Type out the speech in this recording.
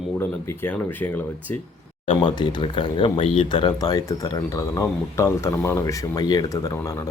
மூட நம்பிக்கையான விஷயங்களை வச்சு ஏமாற்றிட்டு இருக்காங்க. மைய தரேன் தாயத்து தரேன்றதுனா முட்டாள்தனமான விஷயம். மைய எடுத்து தரவனா.